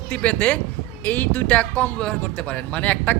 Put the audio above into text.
পেতে এই দুইটা কম ব্যবহার করতে পারেন, মানে একটা।